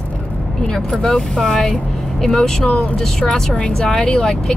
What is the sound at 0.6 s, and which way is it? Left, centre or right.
Speech, centre.